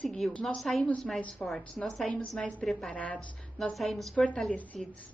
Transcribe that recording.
Nós saímos mais fortes, nós saímos mais preparados, nós saímos fortalecidos.